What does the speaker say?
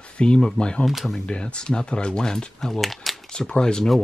Theme of my homecoming dance. Not that I went. That will surprise no